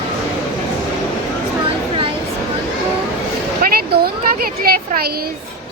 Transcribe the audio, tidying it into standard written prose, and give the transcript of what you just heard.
Small fry, small Coke. पण हे दोन का घेतले फ्राईज?